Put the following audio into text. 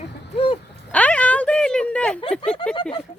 Ay, aldı elinden.